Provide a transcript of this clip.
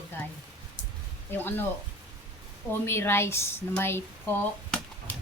Guys. Yung ano, omi rice na may pork.